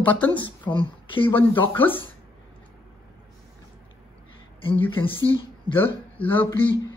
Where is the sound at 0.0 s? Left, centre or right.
Centre.